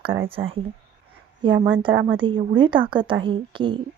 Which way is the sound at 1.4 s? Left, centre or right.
Right.